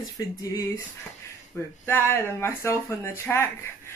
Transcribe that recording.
It's produced with Dad and myself on the track.